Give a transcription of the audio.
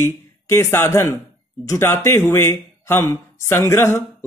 के साधन जुटाते हुए हम संग्रह।